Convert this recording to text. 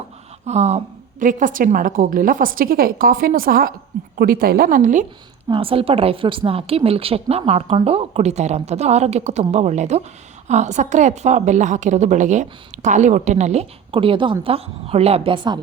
Breakfast ಏನು ಮಾಡೋಕ್ಕೆ ಹೋಗಲಿಲ್ಲ. ಫಸ್ಟಿಗೆ ಕಾಫಿನೂ ಸಹ ಕುಡಿತಾ ಇಲ್ಲ. ನಾನಿಲ್ಲಿ ಸ್ವಲ್ಪ ಡ್ರೈ ಫ್ರೂಟ್ಸ್ನ ಹಾಕಿ ಮಿಲ್ಕ್ ಶೇಕ್ನ ಮಾಡಿಕೊಂಡು ಕುಡಿತಾ ಇರೋವಂಥದ್ದು. ಆರೋಗ್ಯಕ್ಕೂ ತುಂಬ ಒಳ್ಳೆಯದು. ಸಕ್ಕರೆ ಅಥವಾ ಬೆಲ್ಲ ಹಾಕಿರೋದು ಬೆಳಗ್ಗೆ ಖಾಲಿ ಹೊಟ್ಟೆಯಲ್ಲಿ ಕುಡಿಯೋದು ಅಂತ ಒಳ್ಳೆಯ ಅಭ್ಯಾಸ ಅಲ್ಲ.